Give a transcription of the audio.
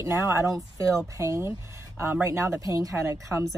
Now I don't feel pain. Right now the pain kind of comes